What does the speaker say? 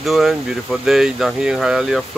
Doing? Beautiful day down here in Hialeah,